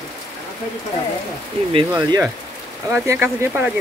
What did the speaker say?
E mesmo ali, ó. Agora tem a casa bem paradinha.